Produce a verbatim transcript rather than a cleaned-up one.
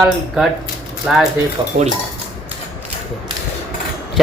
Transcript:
ઘટ લાવે છે પકોડી.